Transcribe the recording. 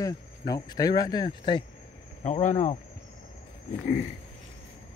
No, stay right there. Stay. Don't run off.